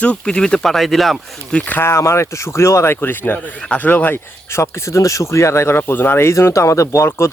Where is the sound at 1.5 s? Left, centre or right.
Left.